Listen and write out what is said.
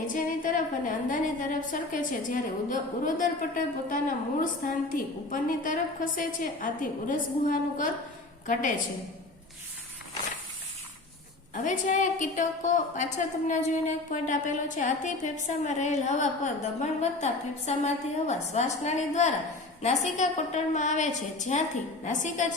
નીચેની તરફ અને અંદરની તરફ સરકે છે, જ્યારે ઉરોદર પટલ પોતાના મૂળ સ્થાનથી ઉપરની તરફ ખસે છે. આથી ઉરસ ગુહાનું કદ ઘટે છે. હવે છે અહીંયા કીટકો પાછળ તમને જોઈને એક પોઈન્ટ આપેલો છે. આથી ફેફસામાં રહેલ હવા પર દબાણ વધતા ફેફસામાંથી હવા શ્વાસનળી દ્વારા નાસિકા કોટરમાં આવે છે, જ્યાંથી નાસિકા.